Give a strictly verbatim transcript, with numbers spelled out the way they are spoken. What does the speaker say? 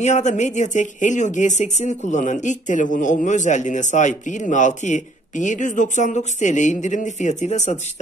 Dünyada MediaTek Helio G sekseni kullanan ilk telefonu olma özelliğine sahip Realme altı i bin yedi yüz doksan dokuz T L indirimli fiyatıyla satışta.